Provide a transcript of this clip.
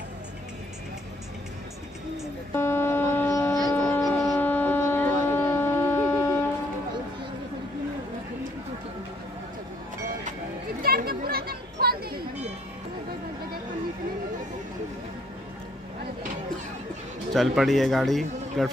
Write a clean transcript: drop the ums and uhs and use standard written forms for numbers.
चल पड़ी है गाड़ी।